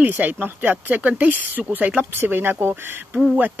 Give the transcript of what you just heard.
Selliseid, noh, tead, see on teistsuguseid lapsi või nagu puuetega.